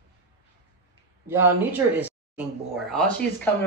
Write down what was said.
Y'all, Nitra is bored. All she's coming